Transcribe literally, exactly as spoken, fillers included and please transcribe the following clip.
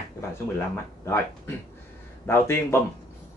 Cái bài số mười lăm á. Rồi. Đầu tiên bùm.